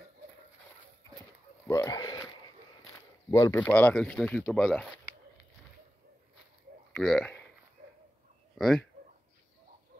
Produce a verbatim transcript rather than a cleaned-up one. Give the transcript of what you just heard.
Bora. Bora preparar que a gente tem que trabalhar. É. Hein?